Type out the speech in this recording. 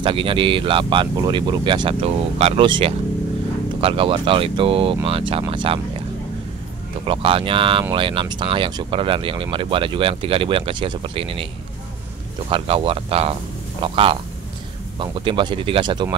Taginya di Rp80.000 satu kardus ya. Untuk harga wortel itu macam-macam ya. Untuk lokalnya mulai 6,5 yang super dan yang 5.000, ada juga yang 3.000 yang kecil seperti ini nih. Untuk harga wortel lokal. Bawang putih masih di 31.